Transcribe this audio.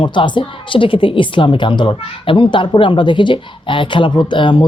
আছে, সেটা কিন্তু ইসলামিক আন্দোলন। এবং তারপরে আমরা দেখি যে খেলাফত।